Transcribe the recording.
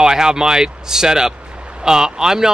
I have my setup. I'm not.